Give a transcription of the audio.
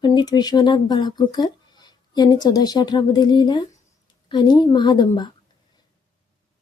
पंडित विश्वनाथ बाळापूरकर यांनी 1418मध्ये लिहिला आणि महादंबा.